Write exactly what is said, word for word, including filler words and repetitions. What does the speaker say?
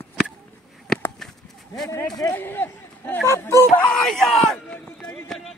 पप्पू भाई यार।